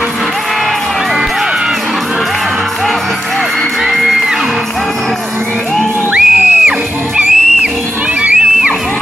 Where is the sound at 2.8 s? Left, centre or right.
Centre.